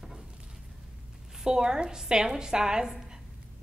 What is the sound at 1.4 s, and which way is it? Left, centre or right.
A woman's voice, centre.